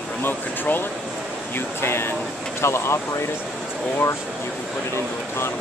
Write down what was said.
Remote control it, you can teleoperate it, or you can put it into autonomous.